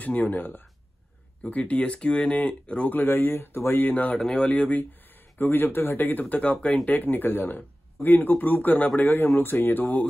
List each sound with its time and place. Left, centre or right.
0.0 s speech: left
1.4 s speech: left
2.9 s speech: left
3.9 s speech: left
4.2 s speech: centre
4.5 s speech: left